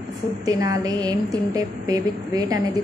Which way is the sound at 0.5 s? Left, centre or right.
Centre.